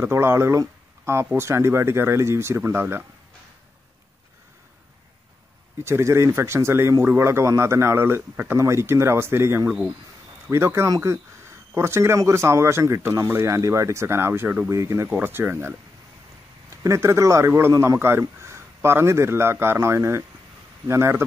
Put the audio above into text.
എത്രത്തോളം ആളുകളും ആ പോസ്റ്റ് ആൻറ്റിബയോട്ടിക് എറയിൽ ജീവിച്ചിരിപ്പുണ്ടാവില്ല. ഈ ചെറിയ ചെറിയ ഇൻഫെക്ഷൻസ് അല്ലെങ്കിൽ മുറിവുകളൊക്കെ വന്നാൽ തന്നെ ആളുകൾ പെട്ടെന്ന് മരിക്കുന്നൊരവസ്ഥയിലേക്ക് നമ്മൾ പോകും. അപ്പോൾ ഇതൊക്കെ നമുക്ക് കുറച്ചെങ്കിലും നമുക്കൊരു സാവകാശം കിട്ടും നമ്മൾ ഈ ആൻറ്റിബയോട്ടിക്സ് ഒക്കെ അനാവശ്യമായിട്ട് ഉപയോഗിക്കുന്നത് കുറച്ച് കഴിഞ്ഞാൽ. പിന്നെ ഇത്തരത്തിലുള്ള അറിവുകളൊന്നും നമുക്കാരും പറഞ്ഞു തരില്ല. കാരണം അതിന് ഞാൻ നേരത്തെ